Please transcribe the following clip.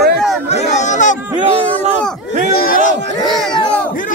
Hero Alam! Hero!